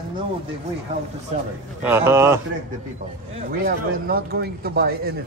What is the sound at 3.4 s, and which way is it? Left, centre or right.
A man's voice, right.